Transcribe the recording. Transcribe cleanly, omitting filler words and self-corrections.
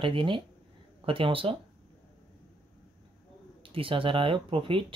घटाइदिने, कति आउँछ? 30,000 आयो। प्रफिट।